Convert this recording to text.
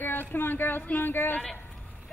Girls, come on, girls, come on, girls. Got it.